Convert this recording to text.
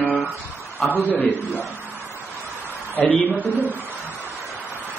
අකුසලයේ තුල. ඇලීම තුල.